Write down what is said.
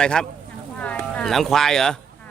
อะไรครับ หนังควายเหรอ?